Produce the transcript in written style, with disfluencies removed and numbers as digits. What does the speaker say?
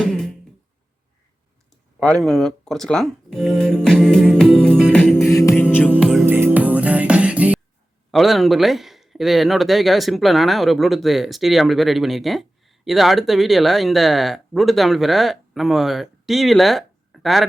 Volume குறைச்சிக்கலாம். அவ்வளோதான் நண்பர்களே. இது என்னோடய தேவைக்காக சிம்பிளாக நானே ஒரு Bluetooth stereo amplifier ready பண்ணியிருக்கேன். இது அடுத்த வீடியோவில் இந்த ப்ளூடூத் ஆம்பிளிஃபையரை நம்ம டிவியில் டேரக்ட்.